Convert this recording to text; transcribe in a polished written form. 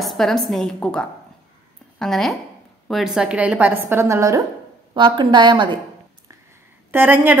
പരസ്പരം സ്നേഹിക്കുക. അങ്ങനെ വേർഡ്സ് ആക്കിയിട്ട് അതിൽ പരസ്പരം എന്നുള്ളൊരു വാക്കുണ്ടായാൽ മതി. തെരഞ്ഞെടുപ്പ്.